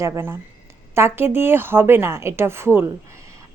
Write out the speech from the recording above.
যাবে না, তাকে দিয়ে হবে না, এটা ভুল।